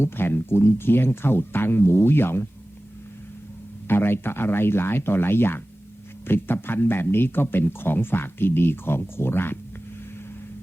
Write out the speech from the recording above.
แผ่นกุนเชียงข้าวตังหมูหยอง อะไรต่ออะไรหลายต่อหลายอย่าง ผลิตภัณฑ์แบบนี้ก็เป็นของฝากที่ดีของโคราช